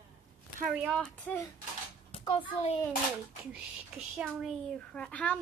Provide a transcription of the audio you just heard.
Harry Arter, Gosling, Koscielny,